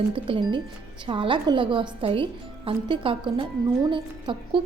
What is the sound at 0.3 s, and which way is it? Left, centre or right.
Speech, centre.